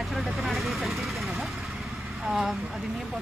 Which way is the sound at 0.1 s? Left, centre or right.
Centre.